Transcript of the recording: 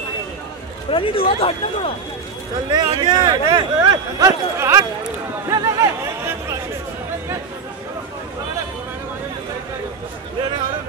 प्रणीत हुआ तो हटना थोड़ा। चल ले आगे। ले ले ले।